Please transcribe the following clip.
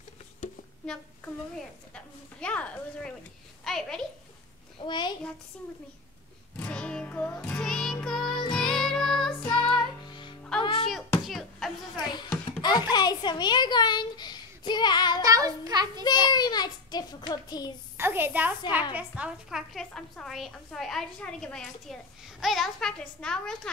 No, come over here and sit down. Yeah, it was the right way. All right, ready? Wait. You have to sing with me. Twinkle, twinkle, little star. Oh, shoot, shoot. I'm so sorry. Okay, so we are going to have That was practice. Very much difficulties. Okay, that was practice. That was practice. I'm sorry. I'm sorry. I just had to get my act together. Okay, that was practice. Now real time.